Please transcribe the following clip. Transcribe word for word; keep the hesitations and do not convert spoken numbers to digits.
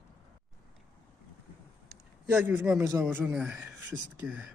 Jak już mamy założone wszystkie